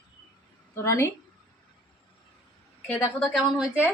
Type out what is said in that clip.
তো রনি, খেয়ে দেখো তো কেমন হয়েছে।